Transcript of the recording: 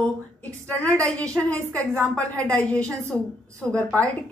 तो external digestion है, इसका एग्जांपल है digestion sugar.